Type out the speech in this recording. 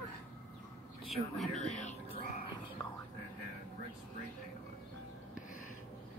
Area of the garage that had red spray paint on it.